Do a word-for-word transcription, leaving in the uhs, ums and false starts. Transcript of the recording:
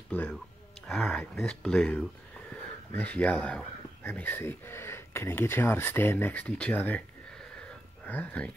Blue. All right, Miss Blue, Miss Yellow. Let me see. Can I get y'all to stand next to each other? I think.